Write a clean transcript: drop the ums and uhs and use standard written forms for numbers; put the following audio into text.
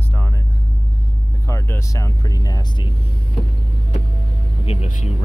On it. The car does sound pretty nasty. I'll give it a few